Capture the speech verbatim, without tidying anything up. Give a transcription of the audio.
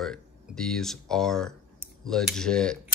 These are legit.